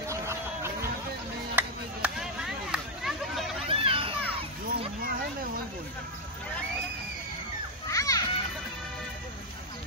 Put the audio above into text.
जो हुआ है मैं वही बोल रहा हूँ।